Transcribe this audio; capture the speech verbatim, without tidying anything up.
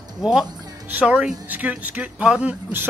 What? Sorry? Scoot, scoot, pardon? I'm sorry.